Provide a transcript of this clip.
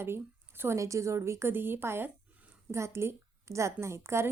सोन्याची जोडवी कधीही पायात घातली जात नाहीत, कारण.